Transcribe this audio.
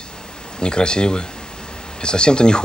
Некрасивая. И совсем-то не.